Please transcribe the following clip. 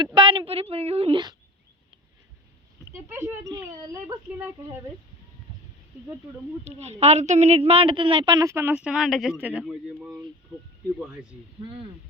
पाणीपुरी पण घेऊन या. ते पेशव्यातली लय बसली नाही का ह्यावेळेस? ती गटुड मोठं झाले. अरे तुम्ही नीट मांडतच नाही, 50-50च्या मांडायचे असते तर. म्हणजे मग फुकटी भाजी.